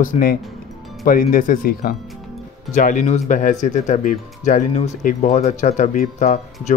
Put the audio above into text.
उसने परिंदे से सीखा। जालीनूस बहैसियत तबीब। जालीनूस एक बहुत अच्छा तबीब था जो।